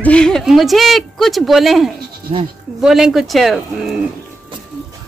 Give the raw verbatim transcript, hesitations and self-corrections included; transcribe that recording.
मुझे कुछ बोले हैं, बोले कुछ।